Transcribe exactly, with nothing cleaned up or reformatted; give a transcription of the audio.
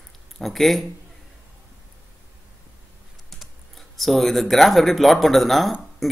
okay, so இது graph எப்படி plot பண்ணுறதுனா,